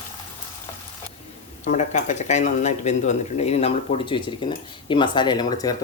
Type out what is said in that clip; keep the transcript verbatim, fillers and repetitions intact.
നമ്മുടെ പച്ചക്കായ നന്നായിട്ട് വെന്ത് വന്നിട്ടുണ്ട്. ഇനി നമ്മൾ പൊടിച്ച് വെച്ചിരിക്കുന്ന ഈ മസാലയെല്ലാം കൂടെ ചേർത്ത്.